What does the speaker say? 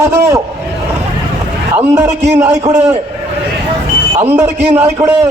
కాదు, అందరికీ నాయకుడే, అందరికీ నాయకుడే.